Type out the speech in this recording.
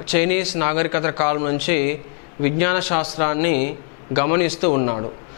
Chinese నాగరికత కాలం నుంచి విజ్ఞాన శాస్త్రాన్ని గమనిస్తూ ఉన్నాడు.